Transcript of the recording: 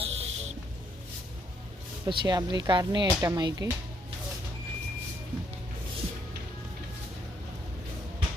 પછી આ બધી કારની આઈટમ આવી ગઈ.